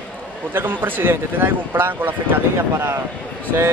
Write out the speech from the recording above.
Usted como presidente, ¿tiene algún plan con la fiscalía para ser